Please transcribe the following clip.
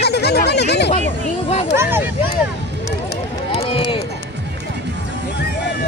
Dale, dale, dale, dale. Sigue juego. Dale.